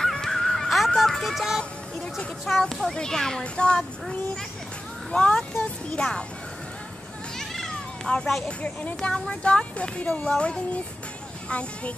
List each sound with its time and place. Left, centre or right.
0.0 s honk: centre
2.0 s a child's voice: centre
7.3 s cat: centre
8.5 s speech: left